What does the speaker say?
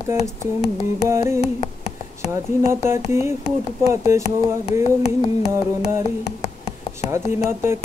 আকাশচুম্বী বাড়ি? স্বাধীনতা কি ফুটপাতে শোয়া গৃহহীন নরনারী? স্বাধীনতা।